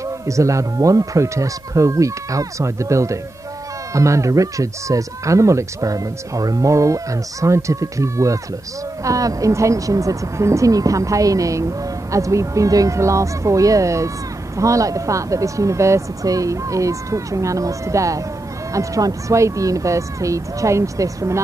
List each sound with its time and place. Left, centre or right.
0.3 s speech: right